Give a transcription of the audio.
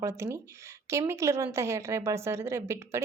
ಮಾಡ್ಕೊಳ್ತೀನಿ. ಕೆಮಿಕಲ್ ಇರುವಂಥ hair dry ಬಳಸೋರಿದ್ರೆ ಬಿಟ್ಬಿಡಿ.